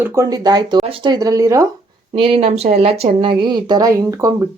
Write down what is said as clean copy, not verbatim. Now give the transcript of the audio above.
ಹುರ್ಕೊಂಡಿದ್ದಾಯ್ತು. First ಇದರಲ್ಲಿರೋ ನೀರಿನ ಅಂಶ ಎಲ್ಲ ಚೆನ್ನಾಗಿ ಈ ಥರ ಹಿಂಡ್ಕೊಂಡ್ಬಿಟ್ಟು.